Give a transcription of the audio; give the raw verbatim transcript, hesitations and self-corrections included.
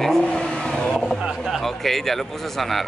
Ok, ya lo puso a sonar.